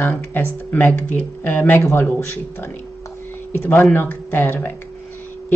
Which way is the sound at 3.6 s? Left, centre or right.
Left.